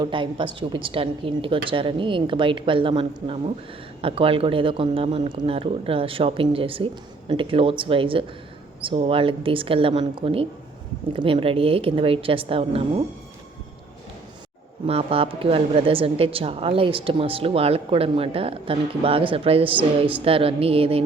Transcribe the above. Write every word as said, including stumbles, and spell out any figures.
Timepass చూపించడానికి ఇంటికి వచ్చారని ఇంకా బయటకు వెళ్దాం అనుకున్నాము. అక్క వాళ్ళు కూడా ఏదో కొందాం అనుకున్నారు షాపింగ్ చేసి, అంటే clothes wise. So వాళ్ళకి తీసుకెళ్దాం అనుకుని ఇంకా మేము రెడీ అయ్యి కింద వెయిట్ చేస్తూ ఉన్నాము. మా పాపకి వాళ్ళ బ్రదర్స్ అంటే చాలా ఇష్టం అసలు, వాళ్ళకి కూడా అనమాట. తనకి బాగా సర్ప్రైజెస్ ఇస్తారు అన్నీ ఏదైనా.